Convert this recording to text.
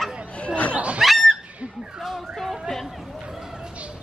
No one's talking.